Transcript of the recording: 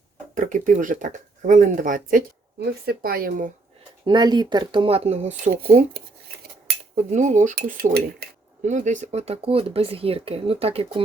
Прокипів вже так хвилин 20. Ми всипаємо на літр томатного соку одну ложку солі. Ну, десь отаку от без гірки. Ну, так як у